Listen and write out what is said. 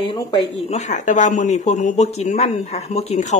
ลงไปอีกเนาะค่ะ แต่ว่ามื้อนี้พวกหนูบ่กินมันค่ะ บ่กินข้าว